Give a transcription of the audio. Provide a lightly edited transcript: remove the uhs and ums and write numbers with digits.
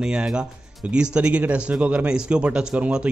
नहीं आएगा, क्योंकि इस तरीके के टेस्टर को अगर मैं इसके ऊपर टच करूंगा तो